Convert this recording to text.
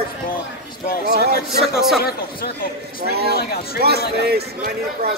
Sprawl, sprawl, circle, circle, circle, circle. Straighten your leg out, straighten your leg out. Face. You might need a cross.